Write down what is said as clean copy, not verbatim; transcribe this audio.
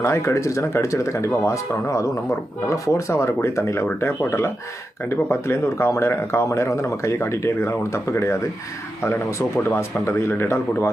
நாய் கடிச்சிருச்சுன்னா கடிச்ச இடத்த கண்டிப்பாக வாஷ் பண்ணணும். அதுவும் நம்ம நல்லா ஃபோர்ஸாக வரக்கூடிய தண்ணியில் ஒரு டேப் வாட்டரில் கண்டிப்பாக 10லேருந்து ஒரு கால் மணி நேரம் வந்து நம்ம கையை காட்டிகிட்டே இருக்கிறனால ஒன்றும் தப்பு கிடையாது. அதில் நம்ம சோப் போட்டு வாஷ் பண்ணுறது இல்லை டெட்டால் போட்டு வாஷ்.